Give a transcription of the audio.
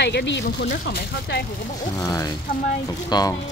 ก็ดีบางคนถ้าเขาไม่เข้าใจเขาก็บอกโอ๊ะ ใช่ ทำไม ถูกต้อง